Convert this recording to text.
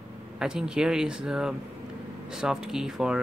I think here is the soft key for